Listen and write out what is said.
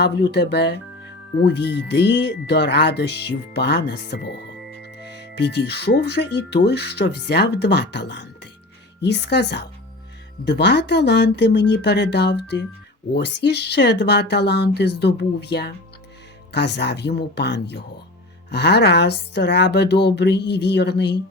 Тебе, увійди до радощів пана свого. Підійшов же і той, що взяв два таланти, і сказав: Два таланти мені передав ти, ось іще два таланти здобув я. Казав йому пан його: Гаразд, рабе добрий і вірний.